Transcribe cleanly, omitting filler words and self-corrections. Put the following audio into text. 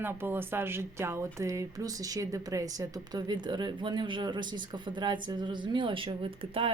Полоса життя, от і плюс ще й депресія. Тобто вони вже, Російська Федерація зрозуміла, що від Китаю.